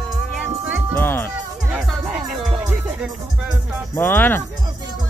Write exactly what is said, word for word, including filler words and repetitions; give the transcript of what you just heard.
Pronto. Bora.